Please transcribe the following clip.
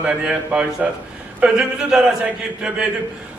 Nihayet bağışlar. Özümüzü dara çekip tövbe edip.